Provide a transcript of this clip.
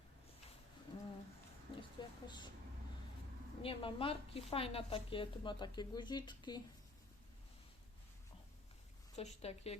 Jest tu jakaś, nie ma marki, fajna takie, tu ma takie guziczki. Coś takiego.